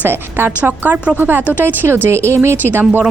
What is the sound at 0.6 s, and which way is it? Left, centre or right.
Speech, right.